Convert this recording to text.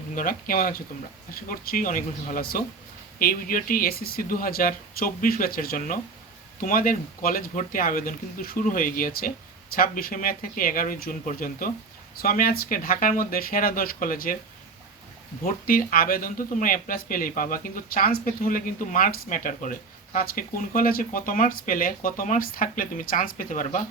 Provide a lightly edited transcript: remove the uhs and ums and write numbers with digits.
বন্ধুরা, কেমন আছো তোমরা? আশা করছি অনেক বেশি ভালো আছো। এই ভিডিওটি এসএসসি 2024 ব্যাচের জন্য। তোমাদের কলেজ ভর্তি আবেদন কিন্তু শুরু হয়ে গিয়েছে 26শে মে থেকে 11ই জুন পর্যন্ত। সো আমি আজকে ঢাকার মধ্যে সেরা 10 কলেজের ভর্তির আবেদন তো তোমরা এ প্লাস পেলেই পাবা, কিন্তু চান্স পেতে হলে কিন্তু মার্কস ম্যাটার করে। তো আজকে কোন কলেজে কত মার্কস পেলে, কত মার্কস থাকলে তুমি চান্স পেতে পারবা।